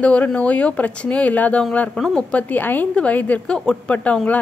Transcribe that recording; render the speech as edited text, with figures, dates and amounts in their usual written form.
எந்த ஒரு நோயோ பிரச்சனையோ இல்லாதவங்களா இருக்கணும். 35 வயதிற்கு உட்பட்டவங்களா.